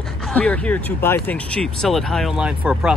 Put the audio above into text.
We are here to buy things cheap, sell it high online for a profit.